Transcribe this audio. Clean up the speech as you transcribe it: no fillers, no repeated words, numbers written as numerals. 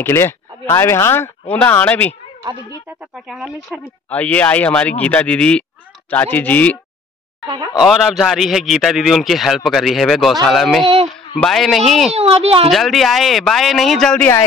के लिए। हाँ हाँ ऊंधा आने भी। अभी गीता तो पटाना में। ये आई हमारी गीता दीदी, चाची जी, और अब जा रही है गीता दीदी, उनकी हेल्प कर रही है वे गौशाला में। बाय नहीं जल्दी आए, बाय नहीं जल्दी आए।